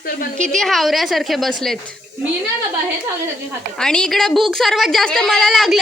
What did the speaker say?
किती हावऱ्यासारखे बसलेत. मी नाही बाबा, हे चावल्यासारखे खातात. आणि इकडे भूक सर्वात जास्त मला लागली.